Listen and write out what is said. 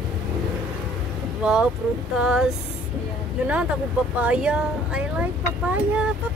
Wow, prutas. Ganahan ako papaya. I like papaya.